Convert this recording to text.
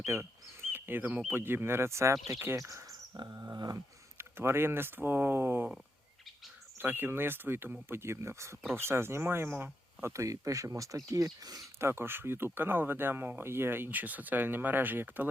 І тому подібне, рецептики, тваринництво, птахівництво і тому подібне. Про все знімаємо, а то і пишемо статті. Також YouTube канал ведемо, є інші соціальні мережі, як